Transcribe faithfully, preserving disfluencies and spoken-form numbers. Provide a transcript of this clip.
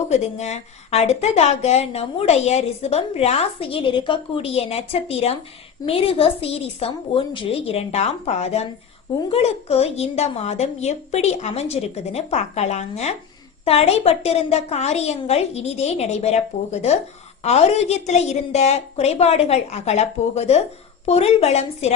போகுதுங்க. அடுத்ததாக நம்முடைய ரிஷபம் ராசியில் இருக்கக்கூடிய நட்சத்திரம் மிருக சீரிசம் ஒன்று இரண்டாம் பாதம். உங்களுக்கு இந்த மாதம் எப்படி அமைஞ்சிருக்குதுன்னு பார்க்கலாங்க. தடைப்பட்டிருந்த காரியங்கள் இனிதே நடைபெற போகுது. ஆரோக்கியத்துல இருந்த குறைபாடுகள் அகலப் போகுது. பொருள் வளம் சிற